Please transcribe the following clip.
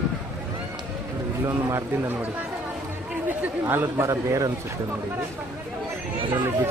ನೋಡಿ, ಇಲ್ಲೊಂದು ಮರದಿಂದ ನೋಡಿ, ಆಲದ ಮರ ಬೇರೆ ಅನಿಸುತ್ತೆ ನೋಡಿ ಇದು. ಅದರಲ್ಲಿ.